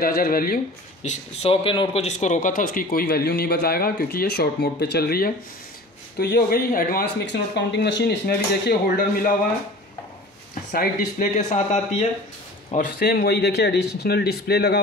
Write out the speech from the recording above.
Value, इस 100 के note को जिसको रोका था उसकी कोई वैल्यू नहीं बताएगा क्योंकि ये शॉर्ट मोड पे चल रही है। तो ये हो गई advance mix note counting machine. इसमें भी देखिए होल्डर मिला हुआ है, साइड डिस्प्ले के साथ आती है और सेम वही देखिए एडिशनल डिस्प्ले लगा।